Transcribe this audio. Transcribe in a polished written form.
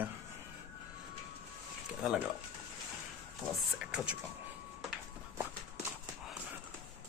कैसा लग रहा हूँ? थोड़ा सेट हो चुका हूँ।